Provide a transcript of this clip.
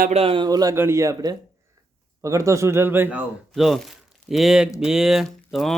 આપણે ઓલા ગણીએ આપણે. પકડતો સુજલભાઈ. લાવો. જો, 1, 2, 3.